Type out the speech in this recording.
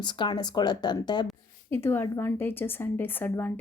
ಕಾಣಿಸ್ಕೊಳ್ಳುತ್ತಂತೆ. ಇದು advantages and disadvantages.